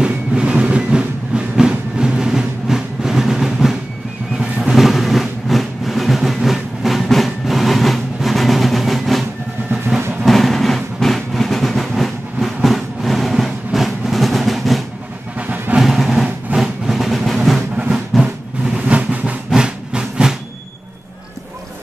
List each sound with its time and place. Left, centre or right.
0.0 s music: centre
4.4 s vehicle: centre
10.2 s train: centre
15.3 s music: right
15.8 s a sound: centre
18.2 s drum: right
19.5 s train: centre